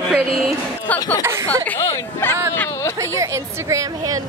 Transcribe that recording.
Pretty. Plug, plug, plug. Oh no. Put your Instagram